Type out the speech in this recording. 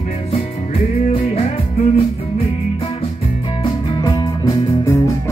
This really happening to me?